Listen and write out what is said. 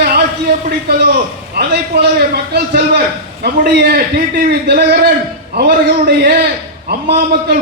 ஆட்சியை பிடித்ததோ அதை போலவே மக்கள் செல்வர் நம்முடைய டிடிவி தினகரன் அவர்களுடைய அம்மா மக்கள்.